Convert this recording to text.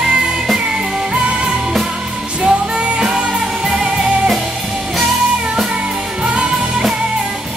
Show me you're the man.